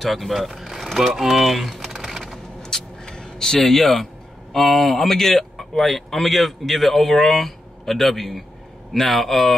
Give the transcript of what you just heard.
Talking about. But shit, yeah. I'm gonna get it, like, I'm gonna give it overall a W. Now,